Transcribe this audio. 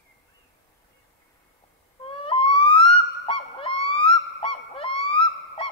(no speech)